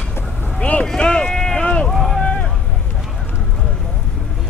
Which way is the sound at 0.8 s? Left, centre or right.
Centre.